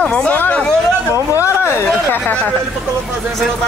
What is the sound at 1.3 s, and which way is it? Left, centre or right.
Speech, left.